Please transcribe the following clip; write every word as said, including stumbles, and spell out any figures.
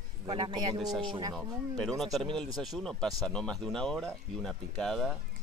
Con las como un desayuno. Como un desayuno. Pero uno termina el desayuno, pasa no más de una hora y una picada.